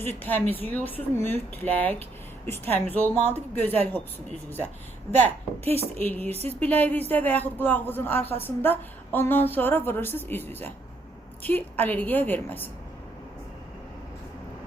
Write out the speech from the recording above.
Üzü təmiz yuyursunuz, mütləq. Üz təmiz olmalıdır ki, gözəl hopsun üzünüzə. Və test eləyirsiniz biləyinizdə və yaxud qulağınızın arxasında, ondan sonra vurursunuz üzünüzə ki, allergiya verməsin.